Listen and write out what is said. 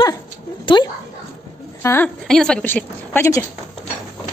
Той? А, они на свадьбу пришли. Пойдемте.